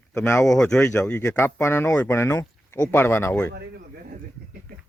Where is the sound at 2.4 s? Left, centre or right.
Left.